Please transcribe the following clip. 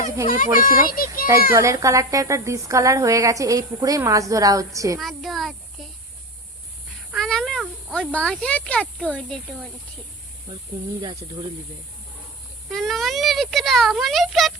ভেঙে পড়েছিল, তাই জলের কালারটা একটা ডিসকালার হয়ে গেছে। এই পুকুরেই মাছ ধরা হচ্ছে। মাছ ধরা হচ্ছে। আর আমি ওই বাঁশের কাজ করে দিতে বলছি। কুমির আছে, ধরে নিবে। অন্যদিকে অনেক কাজ।